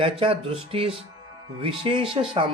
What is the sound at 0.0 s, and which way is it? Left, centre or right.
Speech, right.